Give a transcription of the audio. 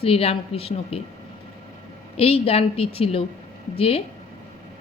শ্রীরামকৃষ্ণকে। এই গানটি ছিল যে।